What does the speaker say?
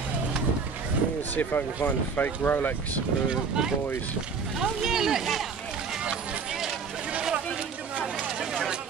I'm going to see if I can find a fake Rolex for the boys. Oh yeah, look here.